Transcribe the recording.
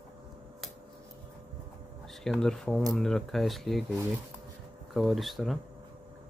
इसके अंदर फोम हमने रखा है इसलिए कि ये कवर इस तरह।